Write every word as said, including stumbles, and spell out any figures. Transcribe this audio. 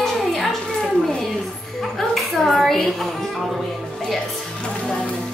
Hey, I promise. I'm sorry. All the way in the back. Yes.